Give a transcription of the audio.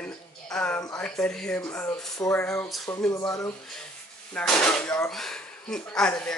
I fed him a 4-ounce formula bottle. Knocked it out, y'all. Out of there.